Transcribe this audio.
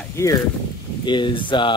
Here is